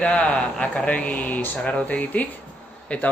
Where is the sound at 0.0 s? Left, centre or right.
Centre.